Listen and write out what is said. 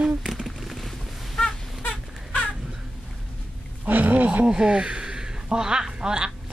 Oh.